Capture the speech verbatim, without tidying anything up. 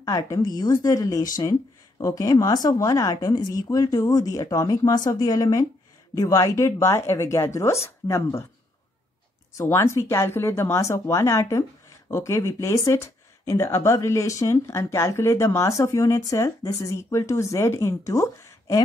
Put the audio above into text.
Atom, we use the relation, okay, mass of one atom is equal to the atomic mass of the element divided by Avogadro's number. So once we calculate the mass of one atom, okay, we place it in the above relation and calculate the mass of unit cell. This is equal to Z into M.